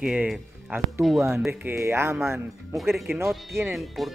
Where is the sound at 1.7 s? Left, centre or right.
Right.